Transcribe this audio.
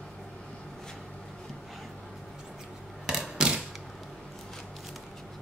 (no speech)